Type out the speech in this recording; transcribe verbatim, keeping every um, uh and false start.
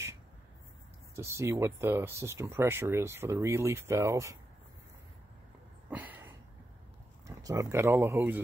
To see what the system pressure is for the relief valve. So I've got all the hoses.